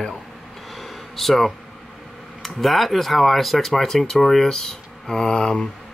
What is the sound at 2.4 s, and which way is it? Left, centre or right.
Speech, centre.